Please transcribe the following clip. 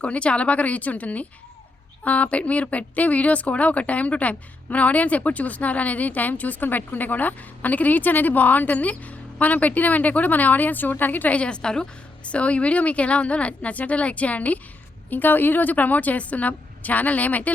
చాలా బాగా రీచ్ ఉంటుంది. మీరు పెట్టే వీడియోస్ కూడా ఒక time to time మన ఆడియన్స్ ఎప్పుడు చూస్తున్నారు అనేది టైం చూసుకొని పెట్టుకుంటే కూడా మనకి రీచ్ అనేది బాగుంటుంది. మనం పెట్టిన వెంటనే కూడా మన ఆడియన్స్ చూడటానికి ట్రై చేస్తారు. సో ఈ వీడియో మీకు ఎలా ఉందో నచ్చినట్లయితే లైక్ చేయండి. ఇంకా ఈరోజు ప్రమోట్ చేస్తున్న ఛానల్ నేమ్ అయితే.